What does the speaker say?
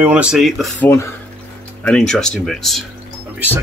You want to see the fun and interesting bits. Let me set